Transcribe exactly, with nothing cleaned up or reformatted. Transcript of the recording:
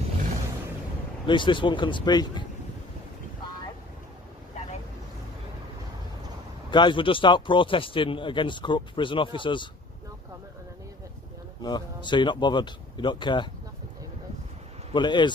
At least this one can speak. Five, seven. Guys, we're just out protesting against corrupt prison officers. No comment on any of it, to be honest. No, so, so you're not bothered? You don't care? Nothing to do with us. Well, it is.